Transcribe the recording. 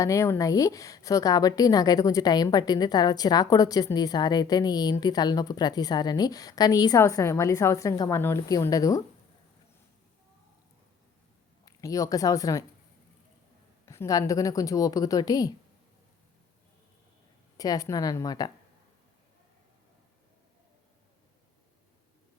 ఉన్నాయి. సో కాబట్టి నాకైతే కొంచెం టైం పట్టింది. తర్వాత చిరాకు కూడా వచ్చేసింది ఈసారి అయితే, ఏంటి తలనొప్పి ప్రతిసారి అని. కానీ ఈ సంవత్సరమే, మళ్ళీ సంవత్సరం ఇంకా మనోడికి ఉండదు, ఈ ఒక్క సంవత్సరమే. ఇంకా అందుకనే కొంచెం ఓపికతోటి చేస్తున్నాను అనమాట.